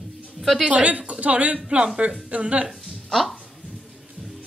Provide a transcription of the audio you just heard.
För att det är så här, Tar du plumper under? Ja.